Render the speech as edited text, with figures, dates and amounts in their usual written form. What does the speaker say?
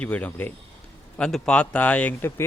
போயிடும். அப்படியே வந்து பார்த்தா என்கிட்ட.